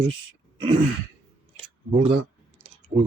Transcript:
Burada.